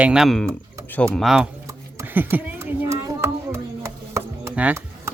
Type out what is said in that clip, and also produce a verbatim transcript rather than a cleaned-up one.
งน้ำส้มเอา ฮะ.